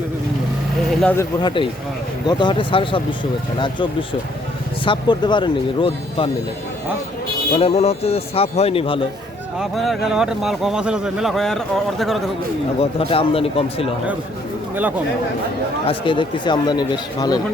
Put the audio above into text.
এই নাজিরপুর হাটেই গত হাটে 2650 বেচেন আর 2400। সাফ করতে পারেননি, রোদ পাননি নাকি? মানে মনে হচ্ছে যে সাফ হয়নি ভালো। আপনার গেল হাটে মাল কম আছে, মেলা কয় আর অর্ধেক অর্ধেক। গত হাটে আমদানি কম ছিল। মেলা কম। আজকে দেখতেছি আমদানি বেশ ভালো।